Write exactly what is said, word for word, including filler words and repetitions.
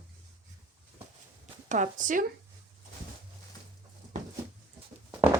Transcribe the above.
Капці.